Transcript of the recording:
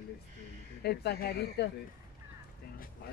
El pajarito. Sí.